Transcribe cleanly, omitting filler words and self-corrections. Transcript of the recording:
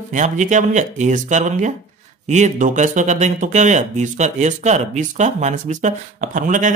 यहाँ पर ये क्या बन गया, ए स्क्वायर बन गया, ये दो का स्क्वायर कर देंगे तो क्या हो गया, b square a square b square minus b square। अब फार्मूला क्या?